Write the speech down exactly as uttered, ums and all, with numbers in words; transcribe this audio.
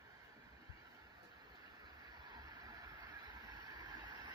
(no speech)